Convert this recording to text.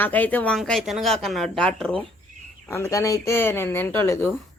నాకైతే వంకాయ తినగాకన్నాడు డాక్టరు, అందుకని అయితే నేను తింటలేదు.